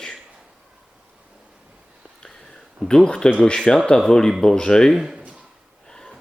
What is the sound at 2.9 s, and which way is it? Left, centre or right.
Speech, centre.